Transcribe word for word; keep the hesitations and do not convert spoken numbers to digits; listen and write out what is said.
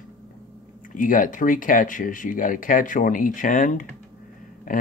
You got three catches. You got a catch on each end, and